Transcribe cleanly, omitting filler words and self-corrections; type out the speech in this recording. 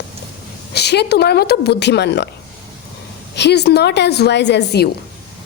সে তোমার মতো বুদ্ধিমান নয়। He is not as wise as you.